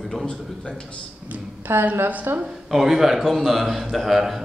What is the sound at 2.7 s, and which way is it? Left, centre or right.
A man's voice, centre.